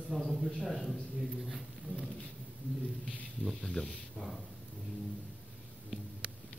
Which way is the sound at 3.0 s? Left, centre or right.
Centre.